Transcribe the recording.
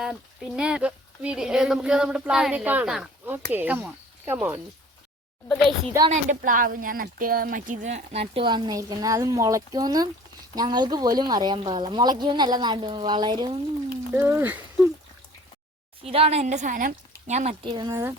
പിന്നെ നമുക്ക് നമ്മുടെ പ്ലാവിനെ കാണാം. Okay, Come on. Come on. അപ്പൊ ഗൈസ്, ഇതാണ് എന്റെ പ്ലാവ്. ഞാൻ നട്ട് മറ്റേത് നട്ട് വന്നിരിക്കുന്നത്. അത് മുളയ്ക്കുമെന്ന് ഞങ്ങൾക്ക് പോലും അറിയാൻ പാടില്ല. മുളയ്ക്കുമെന്നല്ല, നടു വളരുമെന്ന്. ഇതാണ് എന്റെ സാധനം ഞാൻ നട്ടിരുന്നത്.